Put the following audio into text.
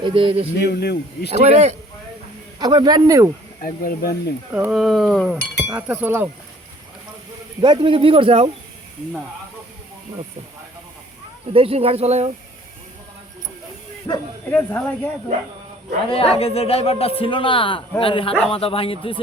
এই যে new new. একবারে একবার ব্র্যান্ড নিউ। একবারে ব্র্যান্ড নিউ। ও আচ্ছা, চলাও ভাই। তুমি কি বিয়ে করছাও? না। আচ্ছা, তো দেখছি গাড়ি চলাও। এটা ঝালাই কে তো? আরে আগে যে ড্রাইভারটা ছিল না, গাড়ির হাতা মাথা ভাঙি।